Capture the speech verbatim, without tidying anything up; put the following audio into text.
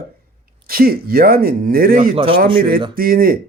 Ki yani nereyi tamir Yaklaştır şöyle. ettiğini.